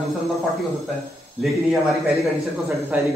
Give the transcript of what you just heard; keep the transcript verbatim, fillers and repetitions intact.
दूसरा number forty हो सकता है, लेकिन ये हमारी पहली कंडीशन को सेटिस्फाई नहीं।